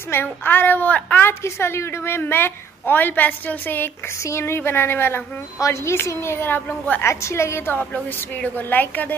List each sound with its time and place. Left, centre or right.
0.1 s a woman's voice: left
1.2 s a woman's voice: left
7.8 s a woman's voice: centre